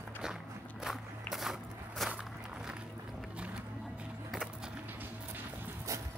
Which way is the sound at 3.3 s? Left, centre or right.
Centre.